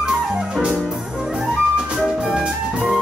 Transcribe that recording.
(no speech)